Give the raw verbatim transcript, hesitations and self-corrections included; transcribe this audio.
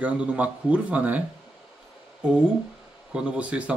Numa curva, né? Ou quando você está